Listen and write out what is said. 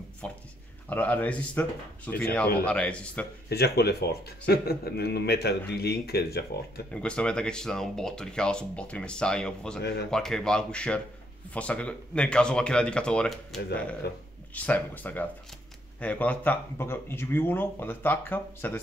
Fortissimo. A resist, sottolineiamo a resist. E già quello è forte. Sì. Nel meta di Link è già forte. In questo meta che ci saranno un botto di caos, un botto di Messiah, forse qualche Vanquisher, forse anche nel caso qualche Eradicatore. Esatto. Ci serve questa carta. Quando attacca in GB1, quando attacca, sette.